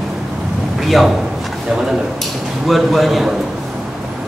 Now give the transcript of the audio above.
Riau. Yang mana enggak? Dua-duanya.